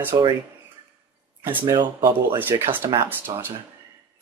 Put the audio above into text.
This middle bubble is your custom app starter.